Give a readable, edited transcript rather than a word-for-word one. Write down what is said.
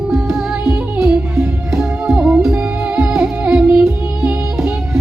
ไม่ เท่าแม่นี้